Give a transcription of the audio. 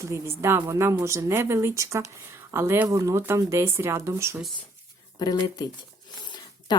Да, вона може невеличка, але воно там десь рядом щось прилетить.